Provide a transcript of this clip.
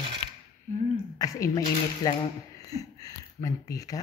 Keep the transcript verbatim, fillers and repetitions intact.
Mm. As in, mainit lang mantika.